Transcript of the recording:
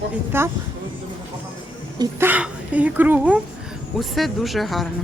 І там, і там, і кругом усе дуже гарно.